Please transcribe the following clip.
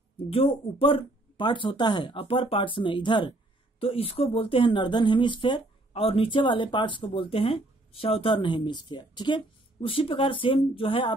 जो ऊपर पार्ट्स होता है, अपर पार्ट्स में इधर, तो इसको बोलते हैं नॉर्दर्न हेमिस्फीयर और नीचे वाले पार्ट्स को बोलते हैं साउथर्न हेमिस्फीयर। ठीक है, उसी प्रकार सेम जो है आप।